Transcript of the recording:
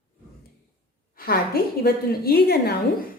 ಹಾಗೆ ಇವತ್ತು ಈಗ ನಾವು.